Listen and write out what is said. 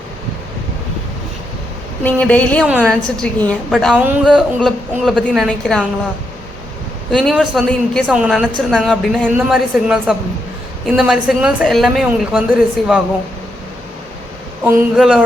நீங்கள் டெய்லியும் அவங்க நினச்சிட்ருக்கீங்க, பட் அவங்க உங்களை பற்றி நினைக்கிறாங்களா? யூனிவர்ஸ் வந்து இன்கேஸ் அவங்க நினச்சிருந்தாங்க அப்படின்னா எந்த மாதிரி சிக்னல்ஸ், இந்த மாதிரி சிக்னல்ஸ் எல்லாமே உங்களுக்கு வந்து ரிசீவ் ஆகும். உங்களோட.